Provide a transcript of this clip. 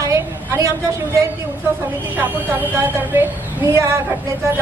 आहे आणि आमच्या शिवजयंती उत्सव समिती शहापूर तालुक्यातर्फे मी या घटनेचा.